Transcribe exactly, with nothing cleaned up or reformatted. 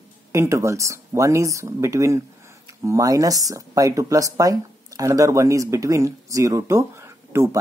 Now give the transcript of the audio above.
intervals. One is between minus pi to plus pi, another one is between zero to two pi.